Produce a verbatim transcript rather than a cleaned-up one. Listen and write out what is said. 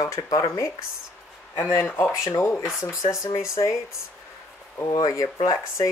Melted butter mix. And then optional is some sesame seeds or your black seeds.